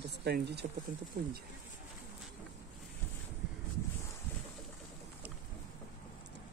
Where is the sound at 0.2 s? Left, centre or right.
Right.